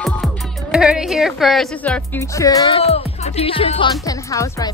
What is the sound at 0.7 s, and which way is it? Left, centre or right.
Speech, centre.